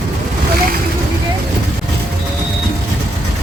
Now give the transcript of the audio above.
চলো দিকে।